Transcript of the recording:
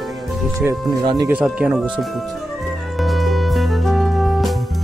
जैसे अपनी रानी के साथ किया ना वो सब कुछ।